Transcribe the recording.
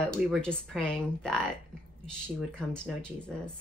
We were just praying that she would come to know Jesus.